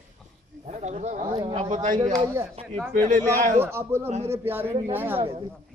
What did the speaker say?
आप बताइए, ये पेड़े ले आए हो? आप बोलो मेरे प्यारे नहीं आए आगे।